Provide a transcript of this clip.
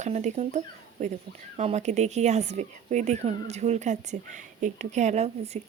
দেখুন তো, ওই দেখুন আমাকে দেখেই আসবে, ওই দেখুন ঝুল খাচ্ছে, একটু খেলাও।